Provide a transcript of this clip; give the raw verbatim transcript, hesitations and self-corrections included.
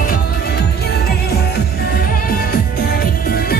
(no speech)